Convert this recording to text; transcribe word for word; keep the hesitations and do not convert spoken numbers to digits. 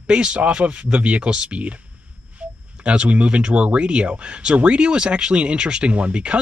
based off of the vehicle speed. As we move into our radio. So radio is actually an interesting one because